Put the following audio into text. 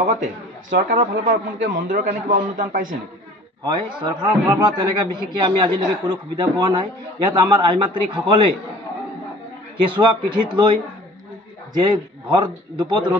লগতে চৰকাৰৰ ফালৰ পৰা আপোনালোকে মন্দিৰৰ কাৰণে কিবা অনুদান পাইছে নেকি? হয়, চৰকাৰৰ ফালৰ পৰা তেনেকৈ বিশেষকৈ আমি আজিলৈকে কোনো সুবিধা পোৱা নাই। ইয়াত আমাৰ আই মাতৃসকলে কেঁচুৱা পিঠিত লৈ যে ভৰ দুপত।